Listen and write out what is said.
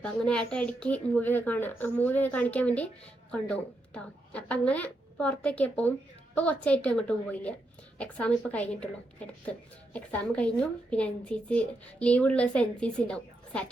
അപ്പം അങ്ങനെ ഏട്ടൻ ഇടയ്ക്ക് മൂവിയൊക്കെ കാണിക്കാൻ വേണ്ടി കൊണ്ടുപോകും കേട്ടോ. അപ്പം അങ്ങനെ പുറത്തേക്ക് പോകും. ഇപ്പോൾ കുറച്ചായിട്ട് അങ്ങോട്ടും പോയില്ല. എക്സാം ഇപ്പോൾ കഴിഞ്ഞിട്ടുള്ളൂ. അടുത്ത് എക്സാം കഴിഞ്ഞു. പിന്നെ NCC ലീവുള്ള ദിവസം NCC ഉണ്ടാവും.